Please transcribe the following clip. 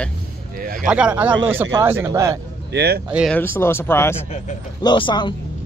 Yeah, I got a little surprise in the back. Yeah? Yeah, just a little surprise. A little something.